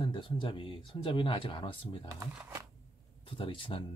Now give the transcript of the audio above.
했는데 손잡이는 아직 안 왔습니다. 2달이 지났는데.